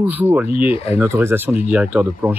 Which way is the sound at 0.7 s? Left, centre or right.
Centre.